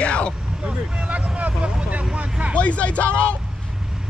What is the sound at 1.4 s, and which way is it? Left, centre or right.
Vehicle, right.